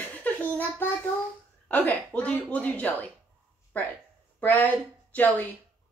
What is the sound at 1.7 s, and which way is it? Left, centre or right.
A woman's voice, centre.